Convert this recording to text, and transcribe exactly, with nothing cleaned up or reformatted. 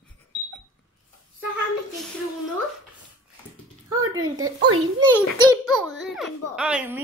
Så här mycket kronor. Har du inte? Oj, nej, det är boll. Vilken boll. Aj.